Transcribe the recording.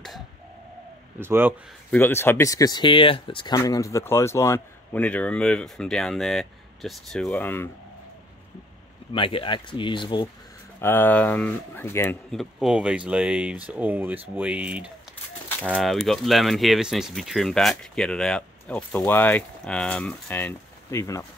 As well. We've got this hibiscus here that's coming onto the clothesline. We need to remove it from down there just to make it usable. Again, look, all these leaves, all this weed. We got lemon here. This needs to be trimmed back to get it out off the way, and even up.